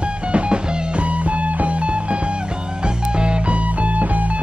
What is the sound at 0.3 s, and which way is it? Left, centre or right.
Music, right.